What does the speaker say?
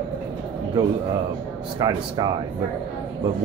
Go sky to sky, but.